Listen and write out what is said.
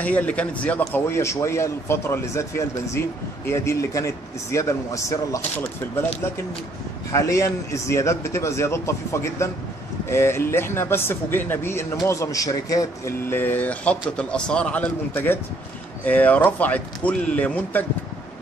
هي اللي كانت زيادة قوية شوية الفترة اللي زاد فيها البنزين، هي دي اللي كانت الزيادة المؤثرة اللي حصلت في البلد. لكن حاليا الزيادات بتبقى زيادات طفيفة جدا. اللي إحنا بس فوجئنا بيه ان معظم الشركات اللي حطت الأسعار على المنتجات رفعت كل منتج.